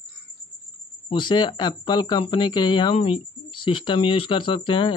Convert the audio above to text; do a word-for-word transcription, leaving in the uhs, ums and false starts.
उसे Apple company के ही हम सिस्टम यूज कर सकते हैं।